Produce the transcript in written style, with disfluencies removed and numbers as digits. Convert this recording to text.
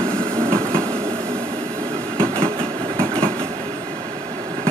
(no speech)